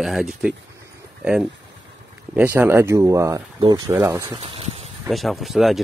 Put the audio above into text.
Ahaa jirtay. Meeshaan aan joogo waa gobolka Shabeellaha Hoose. Meeshaan fursadaha.